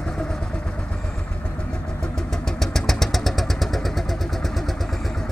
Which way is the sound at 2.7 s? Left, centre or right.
Centre.